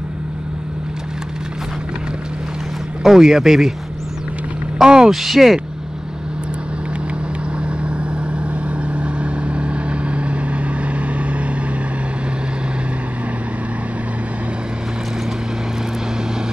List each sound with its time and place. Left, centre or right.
3.0 s speech: centre
4.7 s a sound: centre
5.1 s speech: centre
7.6 s vehicle: right